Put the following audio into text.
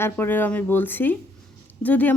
তারপরেও আমি বলছি, যদি।